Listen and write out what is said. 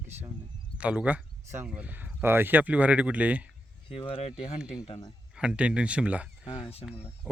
तालुका? सांगोला. ही आपली व्हरायटी कुठली आहे? ही व्हरायटी हंटिंग्टन आहे. हंटिंग्टन शिमला. हां, शिमला.